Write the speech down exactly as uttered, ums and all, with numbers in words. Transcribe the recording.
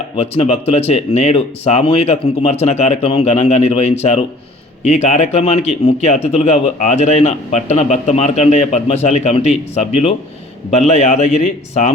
వచ్చిన భక్తులచే నేడు సామూహిక కుంకుమార్చన కార్యక్రమం ఘనంగా నిర్వహించారు. ఈ కార్యక్రమానికి ముఖ్య అతిథులుగా హాజరైన పట్టణ భక్త మార్కండేయ పద్మశాలి కమిటీ సభ్యులు బల్ల యాదగిరి, సామ.